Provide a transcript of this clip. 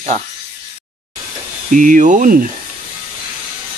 Yun.